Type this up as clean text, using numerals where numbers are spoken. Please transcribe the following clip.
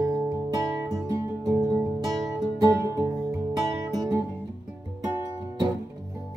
(no speech)